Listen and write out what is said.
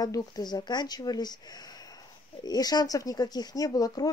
Продукты заканчивались, и шансов никаких не было, кроме